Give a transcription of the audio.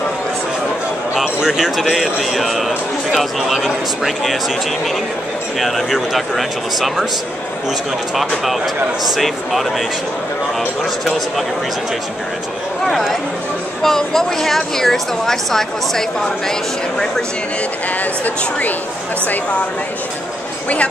We're here today at the 2011 Spring ASEG meeting, and I'm here with Dr. Angela Summers, who is going to talk about safe automation. Why don't you tell us about your presentation here, Angela? All right. Well, what we have here is the life cycle of safe automation, represented as the tree of safe automation. We have